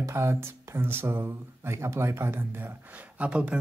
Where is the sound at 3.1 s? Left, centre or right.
Right.